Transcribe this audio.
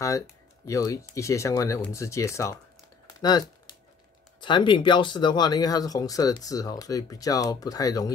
它也有一些相关的文字介绍。那产品标示的话呢，因为它是红色的字哈，所以比较不太容易。